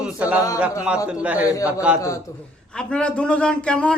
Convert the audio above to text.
সালাম রহমাতুল্লাহ বারাকাতুহু। আপনারা দুজন কেমন?